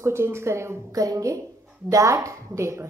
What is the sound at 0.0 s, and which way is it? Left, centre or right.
Speech, right.